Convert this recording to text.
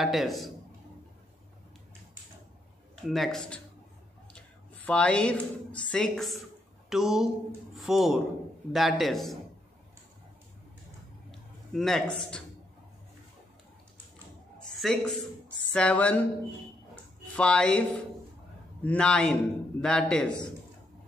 Is. Next, 5 6 2 4, that is. Next, 6 7 5 9, that is.